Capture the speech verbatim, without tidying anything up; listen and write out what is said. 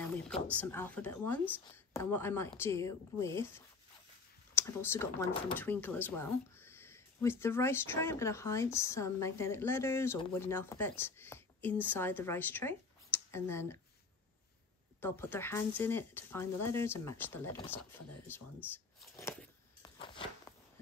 And we've got some alphabet ones. And what I might do with, I've also got one from Twinkl as well. With the rice tray, I'm gonna hide some magnetic letters or wooden alphabets inside the rice tray, and then they'll put their hands in it to find the letters and match the letters up for those ones.